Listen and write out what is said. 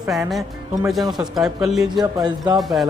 Fan है तो मेरे चैनल को सब्सक्राइब कर लीजिए, press the bell.